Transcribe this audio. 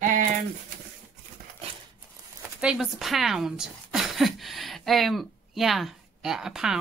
They was £1. Yeah, £1.